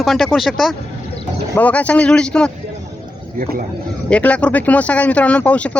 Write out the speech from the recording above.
Contact करू शकता. बाबा, काय सांगली जोडीची किंमत? 1 लाख. 1 लाख रुपये किंमत सांगायला मित्रांनो, पाहू शकता.